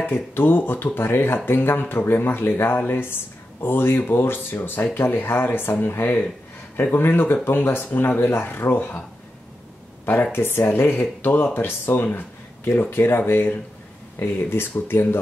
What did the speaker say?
Que tú o tu pareja tengan problemas legales o divorcios, hay que alejar a esa mujer. Recomiendo que pongas una vela roja para que se aleje toda persona que lo quiera ver discutiendo.